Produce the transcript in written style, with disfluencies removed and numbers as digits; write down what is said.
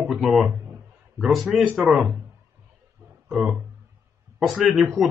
Опытного гроссмейстера. Последним ходом.